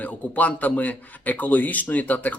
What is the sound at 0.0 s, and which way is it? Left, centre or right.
Speech, left.